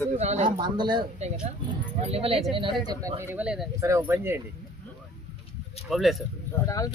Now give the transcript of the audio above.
రాలేదు. అంతే కదా, వాళ్ళు ఇవ్వలేదు. నేను అదే చెప్పాను, మీరు ఇవ్వలేదండి. సరే, ఒక పని చేయండి, వదిలేదు సార్. ఇప్పుడు.